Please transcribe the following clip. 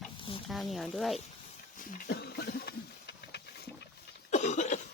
กินข้าวเหนียวด้วย